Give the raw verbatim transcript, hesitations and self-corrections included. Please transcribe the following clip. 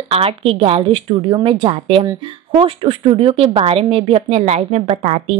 Art की gallery studio में जाते हैं। होस्ट स्टूडियो के बारे में भी अपने लाइफ में बताती।